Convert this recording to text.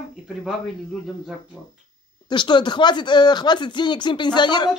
И прибавили людям зарплату. Ты что, это хватит денег всем пенсионерам?